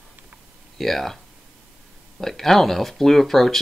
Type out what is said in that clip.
Yeah. Like, I don't know, if blue approaches